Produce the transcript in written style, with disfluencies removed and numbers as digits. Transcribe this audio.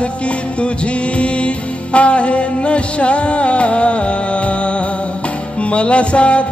की तुझी आहे नशा, मला साथ.